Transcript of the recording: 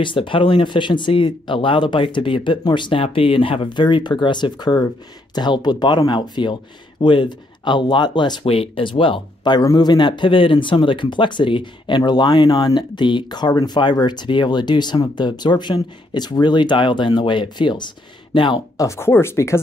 The pedaling efficiency, allow the bike to be a bit more snappy and have a very progressive curve to help with bottom out feel with a lot less weight as well. By removing that pivot and some of the complexity and relying on the carbon fiber to be able to do some of the absorption, it's really dialed in the way it feels. Now, of course, because